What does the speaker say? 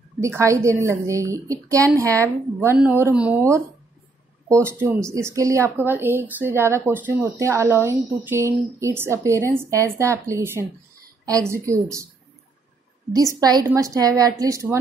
दिखाई देने लग जाएगी। It can have one or more costumes, इसके लिए आपके पास एक से ज़्यादा कॉस्ट्यूम होते हैं, allowing to change its appearance as the application executes. This sprite must have at least one.